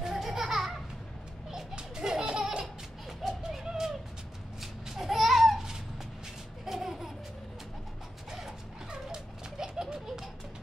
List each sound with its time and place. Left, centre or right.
0.0 s children playing: centre
1.8 s laughter: centre
2.6 s a sound: centre
4.6 s babbling: centre
6.6 s laughter: centre
8.3 s mechanisms: centre
8.9 s a sound: centre